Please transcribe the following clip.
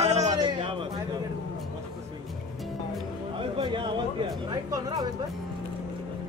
क्या बात है, मस्त। आवेश भाई, यहाँ आवाज दिया। राइट कॉर्नर आवेश भाई।